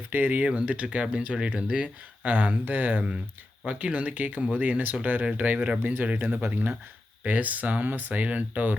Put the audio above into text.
Left ஏறியே வந்துட்டுருக்க அப்படின்னு சொல்லிட்டு வந்து அந்த வக்கீல் வந்து கேட்கும்போது என்ன சொல்கிறாரு டிரைவர் அப்படின்னு சொல்லிட்டு வந்து பார்த்தீங்கன்னா, பேசாமல் சைலண்ட்டாக ஒரு.